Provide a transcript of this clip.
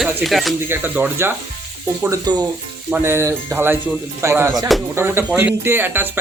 এটা পেছন দিকে একটা দরজা, ওপরে তো মানে ঢালাই করা আছে। মোটামুটি তিনটে অ্যাটাচ।